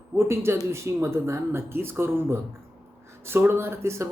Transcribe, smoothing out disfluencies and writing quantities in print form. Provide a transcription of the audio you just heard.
वोटिंगच्या दिवशी मतदान नक्कीच करून बघ. सोडणार ते सर्व.